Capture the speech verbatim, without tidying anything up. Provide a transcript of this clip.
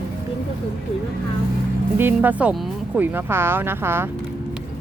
ดินผสมขุยมะพร้าว ดินผสมขุยมะพร้าวนะคะ